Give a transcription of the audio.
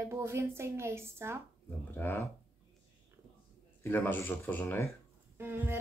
Było więcej miejsca. Dobra. Ile masz już otworzonych?